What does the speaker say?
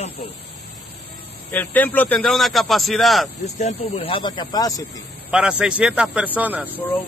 El templo tendrá una capacidad This temple will have a capacity para 600 personas. For